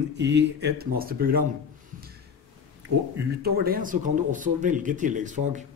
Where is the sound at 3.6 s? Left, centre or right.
Right.